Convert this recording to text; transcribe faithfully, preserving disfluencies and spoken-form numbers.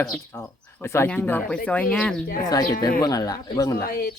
เจ้าไปซอยกิน ยังดอกไปซอยงาน ไปซอยกินไปเบื้องอันละเบื้องอันละ